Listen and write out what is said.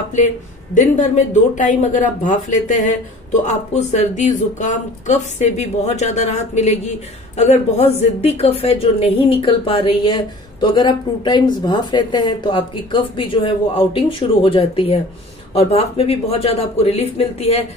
ले दिन भर में 2 टाइम अगर आप भाप लेते हैं तो आपको सर्दी, जुकाम, कफ से भी बहुत ज्यादा राहत मिलेगी। अगर बहुत जिद्दी कफ है जो नहीं निकल पा रही है तो अगर आप 2 टाइम्स भाप लेते हैं तो आपकी कफ भी जो है वो आउटिंग शुरू हो जाती है और भाप में भी बहुत ज्यादा आपको रिलीफ मिलती है।